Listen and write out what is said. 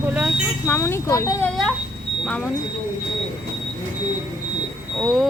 বলে আসো। মামুনি কই? মামুনি ও।